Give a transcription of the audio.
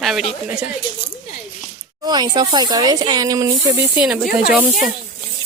આવી રીતના છે. તો અહીં સફાઈ કરે છે. અહીંયા નીચે બેસીને બધા જમશું.